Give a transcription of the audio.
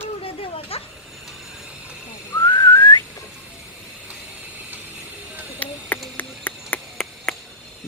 उडे देवा का?